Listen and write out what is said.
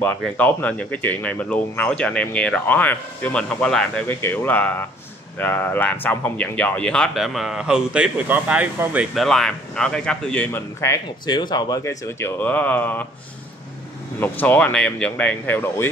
Bền càng tốt. Nên những cái chuyện này mình luôn nói cho anh em nghe rõ ha, chứ mình không có làm theo cái kiểu là làm xong không dặn dò gì hết để mà hư tiếp thì có việc để làm. Đó, cái cách tư duy mình khác một xíu so với cái sửa chữa một số anh em vẫn đang theo đuổi.